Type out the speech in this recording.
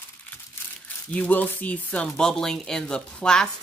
You will see some bubbling in the plastic.